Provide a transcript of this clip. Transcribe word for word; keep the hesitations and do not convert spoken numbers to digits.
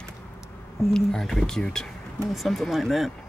Aren't we cute? Something like that.